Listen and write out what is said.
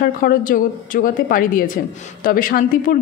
খরচ জোগাতে পাড়ি দিয়েছেন। তবে শান্তিপুর।